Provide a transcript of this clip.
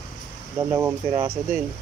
Dalawang piraso din.